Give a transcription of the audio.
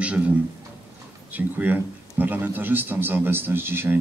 Żywym. Dziękuję parlamentarzystom za obecność dzisiaj.